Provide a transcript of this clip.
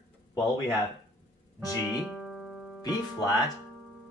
Well, we have G, B flat,